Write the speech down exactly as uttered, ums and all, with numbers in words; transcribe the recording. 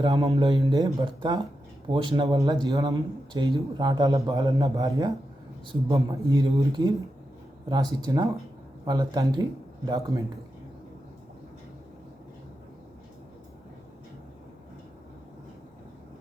గ్రామంలో ఉండే భర్త పోషణ వల్ల జీవనం చేయు రాటాల బాలన్న భార్య సుబ్బమ్మ. ఈ ఊరికి రాసిచ్చిన వాళ్ళ తండ్రి డాక్యుమెంట్.